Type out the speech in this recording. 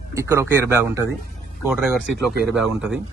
ఇక్కడ ఒక air bag ఉంటుంది. కో డ్రైవర్ సీట్ లో ఒక ఎయిర్ బ్యాగ్ ఉంటుంది.